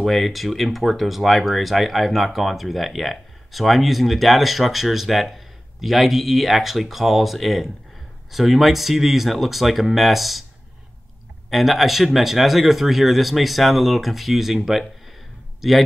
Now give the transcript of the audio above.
Way to import those libraries. I have not gone through that yet. So I'm using the data structures that the IDE actually calls in. So you might see these and it looks like a mess. And I should mention, as I go through here, this may sound a little confusing, but the